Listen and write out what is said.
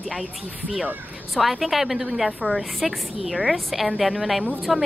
The IT field. So I think I've been doing that for 6 years, and then when I moved to